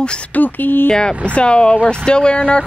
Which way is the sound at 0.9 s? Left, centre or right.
Centre.